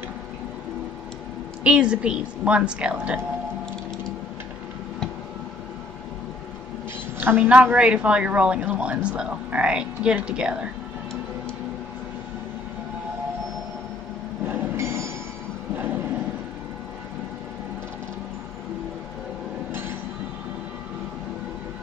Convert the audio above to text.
Easy peasy, one skeleton. I mean, not great if all you're rolling is ones, though. Alright, get it together.